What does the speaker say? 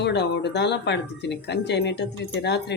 Soda ಓಡು ದಾಲ ಪಾಡ್ದಿಜ್ಜಿ. ಅಂಚ ನೆಟ್ ರೀತಿ ರಾತ್ರಿ.